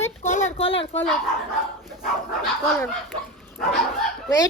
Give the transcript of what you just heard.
Collar, collar, collar, collar. Wait.